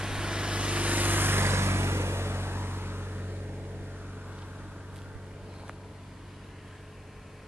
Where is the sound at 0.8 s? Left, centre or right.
Right.